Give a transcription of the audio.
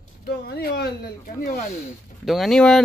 Don Aníbal, el caníbal. Don Aníbal.